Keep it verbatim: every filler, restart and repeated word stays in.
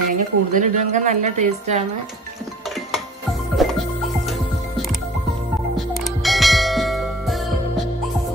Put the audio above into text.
തേങ്ങ കൂടുതൽ ഇടുകയാണെങ്കിൽ നല്ല ടേസ്റ്റാണ്.